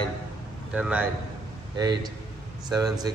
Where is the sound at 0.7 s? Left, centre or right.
Centre.